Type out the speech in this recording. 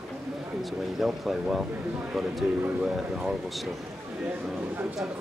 So when you don't play well, you've got to do the horrible stuff.